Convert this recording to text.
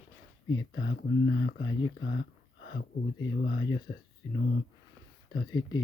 Mettākaruṇākāyikā āgū devā yasassino. Dasete.